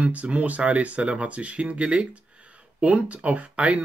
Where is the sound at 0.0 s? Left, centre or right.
Right.